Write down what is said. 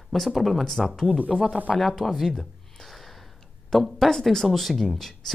Mas se eu problematizar tudo, eu vou atrapalhar a tua vida. Então, preste atenção no seguinte. Se